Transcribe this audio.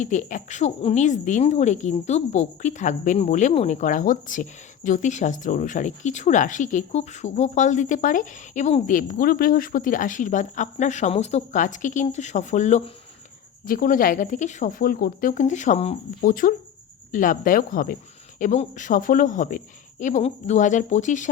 119 দিন ধরে কিন্তু বক্রি থাকবেন বলে মনে করা হচ্ছে জ্যোতিষশাস্ত্র অনুসারে। কিছু রাশিকে খুব শুভ ফল দিতে পারে এবং দেবগুরু বৃহস্পতির আশীর্বাদ আপনার সমস্ত কাজকে কিন্তু সাফল্য, যে কোনো জায়গা থেকে সফল করতেও কিন্তু প্রচুর লাভদায়ক হবে এবং সফলও হবেন। এবং 2025।